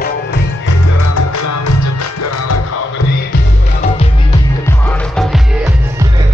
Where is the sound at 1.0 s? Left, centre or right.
Left.